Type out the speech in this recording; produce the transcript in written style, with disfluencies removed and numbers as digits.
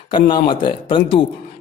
करना मत है, परंतु।